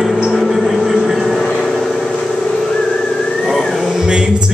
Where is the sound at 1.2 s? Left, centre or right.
Centre.